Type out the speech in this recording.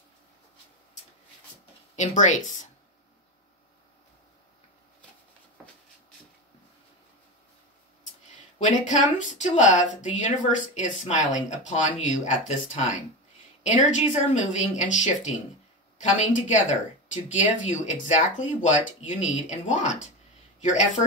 Embrace. When it comes to love, the universe is smiling upon you at this time. Energies are moving and shifting, coming together to give you exactly what you need and want. Your efforts